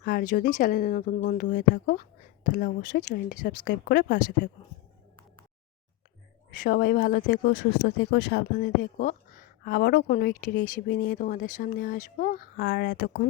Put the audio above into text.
আর যদি চ্যানেলে নতুন বন্ধু হয়ে থাকো তাহলে অবশ্যই চ্যানেলটি সাবস্ক্রাইব করে পাশে থেকো। সবাই ভালো থেকো, সুস্থ থেকো, সাবধানে থেকো। আবারও কোনো একটি রেসিপি নিয়ে তোমাদের সামনে আসবো। আর এতক্ষণ।